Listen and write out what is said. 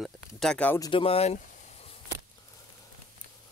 Dug out the mine.